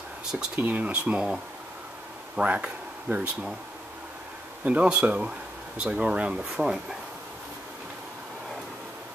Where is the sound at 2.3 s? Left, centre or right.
Right.